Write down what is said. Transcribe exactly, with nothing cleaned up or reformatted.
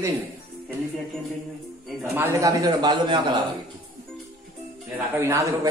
පෙන්නුවේ. සෙල්ලිපියක් එහෙම පෙන්නුවේ. ඒ මල්ලිකා බිසෝට බල්ලෝ මේවා කළා වගේ. මේ රට විනාශ කරපු.